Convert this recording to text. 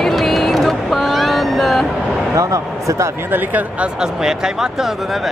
Que lindo panda. Não, não. Você tá vendo ali que as mulheres caem matando, né, velho?